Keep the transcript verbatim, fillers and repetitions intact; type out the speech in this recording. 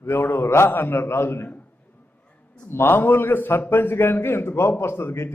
ఎవడో రా అన్నాడు రాజుని. మామూలుగా సర్పంచ్ గానికి ఇంత కోపం వస్తుంది. గట్టి.